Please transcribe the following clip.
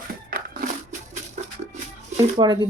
এরপরে।